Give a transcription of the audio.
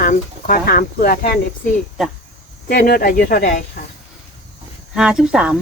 ขอถามเพื่อแทน FC จ้ะ เจนุชอายุเท่าไหร่ค่ะ 53